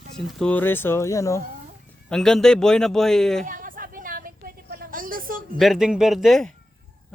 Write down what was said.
Sintures, oh. Yan, oh. Ang ganda eh, buhay na buhay eh. Kaya nga sabi namin, pwede palang Ang lusog. Berdeng berde.